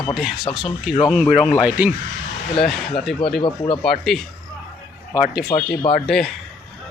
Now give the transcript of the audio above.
পাতি চাওকচোন, কি ৰং বিৰং লাইটিং। এইফালে ৰাতিপুৱা ৰাতিপুৱা পূৰা পাৰ্টি পাৰ্টি ফাৰ্টি, বাৰ্থডে।